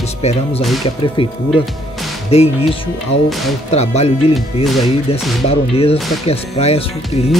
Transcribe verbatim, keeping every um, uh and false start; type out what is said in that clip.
Esperamos aí que a prefeitura dê início ao, ao trabalho de limpeza aí dessas baronesas para que as praias fiquem limpas.